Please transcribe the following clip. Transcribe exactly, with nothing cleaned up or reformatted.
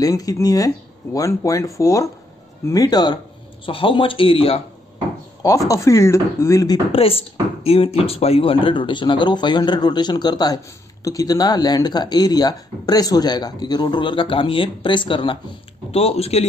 Length कितनी है? One point four meter. So how much area of a field will be pressed in its five hundred rotation? अगर वो five hundred rotation करता है तो कितना लैंड का एरिया प्रेस हो जाएगा, क्योंकि रोड रोलर का काम ही है प्रेस करना। तो उसके लिए।